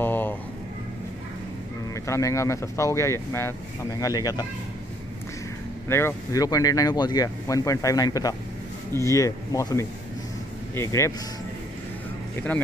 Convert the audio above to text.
इतना महंगा, मैं सस्ता हो गया ये, मैं इतना महंगा ले गया था। देख रहे हो 0.89 में पहुंच गया, 1.59 पे था ये मौसमी, ये ग्रेप्स इतना।